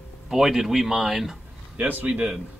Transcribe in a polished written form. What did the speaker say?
Boy, did we mine. Yes, we did.